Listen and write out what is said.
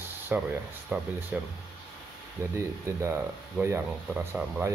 Ya, stabilization. Jadi tidak goyang, terasa melayang.